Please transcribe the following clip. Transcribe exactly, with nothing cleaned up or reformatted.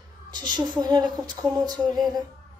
تشوفوا هنا راكم تكومونتيو ولا لا.